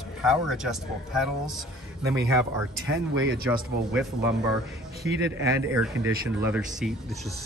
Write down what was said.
Power adjustable pedals. And then we have our 10-way adjustable with lumbar, heated and air-conditioned leather seat, which is